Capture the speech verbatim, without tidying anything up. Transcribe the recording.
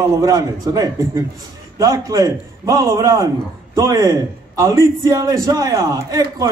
Malo Vranec, ne? Dakle, Malo Vran, to je Alicija Ležaja, Eko.